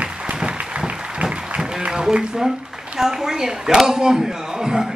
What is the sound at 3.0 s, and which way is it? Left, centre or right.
A woman's voice, centre.